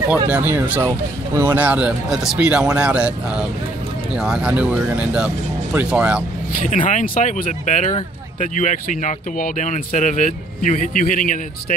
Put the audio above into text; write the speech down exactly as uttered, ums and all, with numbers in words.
Part down here, so we went out at, at the speed I went out at. Um, you know, I, I knew we were gonna end up pretty far out. In hindsight, was it better that you actually knocked the wall down instead of it you you hitting it and it stayed?